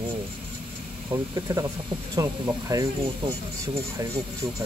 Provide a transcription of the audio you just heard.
거기 끝에다가 사포 붙여놓고 막 갈고 또 붙이고 갈고 붙이고 갈고.